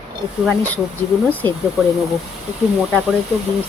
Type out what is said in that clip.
একটুখানি সবজিগুলো সেদ্ধ করে নেবো। একটু মোটা করে তো বিনস।